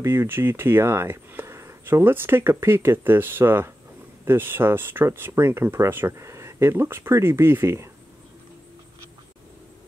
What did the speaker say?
WGTI. So let's take a peek at this strut spring compressor. It looks pretty beefy.